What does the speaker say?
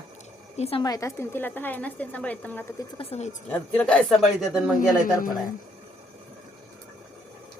ती सांभाळत असते न तिला तर हाय नसते सांभाळत, तर मग आता तिचं कसं व्हायचं? आता तिला काय सांभाळीत येतं, मग गेलाय तर पडाय.